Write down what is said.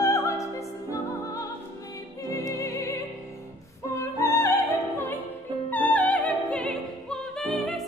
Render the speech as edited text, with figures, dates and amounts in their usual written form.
This love may be. For I am blind and I am gay, while they